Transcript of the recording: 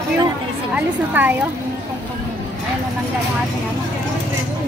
Alis na tayo. Ayan na lang yung ating ano.